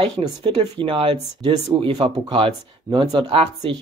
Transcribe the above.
Des Viertelfinals des UEFA-Pokals 1980.